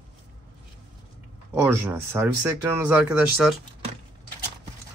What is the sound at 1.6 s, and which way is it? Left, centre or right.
Speech, centre.